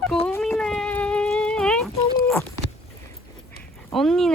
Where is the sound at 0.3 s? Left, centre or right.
Centre.